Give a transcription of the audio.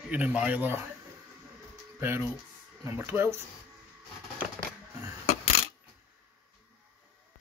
Unimila Pearl number 12.